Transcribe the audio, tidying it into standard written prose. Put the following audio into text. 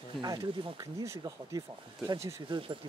哎，这个地方肯定是一个好地方，山清水秀的地。